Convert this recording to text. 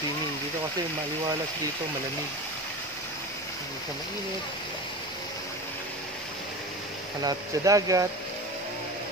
Swimming dito kasi maliwalas dito, malamig. Hindi siya mainit. Malapit sa dagat.